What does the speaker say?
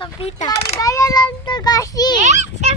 Pita. La medalla.